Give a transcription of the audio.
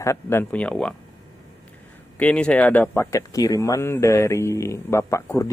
Dan punya uang. Oke, ini saya ada paket kiriman dari Bapak Kurdi.